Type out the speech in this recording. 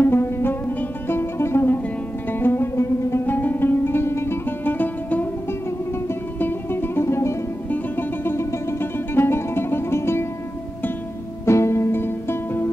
(no speech)